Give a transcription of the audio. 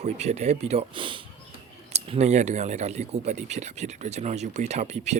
ခွေဖြစ်တယ်ပြီးတော့နှစ်ရက်တွင်လည်းဒါလေးကိုပတ်တီဖြစ်တာဖြစ်တဲ့အတွက်ကျွန်တော်ယူပေးထားပြီးဖြစ်။